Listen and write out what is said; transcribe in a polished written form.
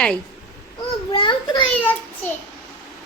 ও brown হয়ে যাচ্ছে।